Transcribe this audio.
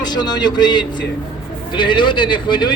Шановні українці, дорогі люди, не хвилюйтеся.